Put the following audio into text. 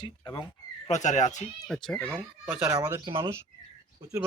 এবং প্রচারে আছি। আচ্ছা। এবং প্রচারে আমাদেরকে মানুষ প্রচুর।